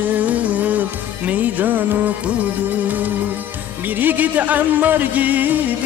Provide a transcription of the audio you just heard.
Meydan okudu. Bir yiğit Ammar gibi.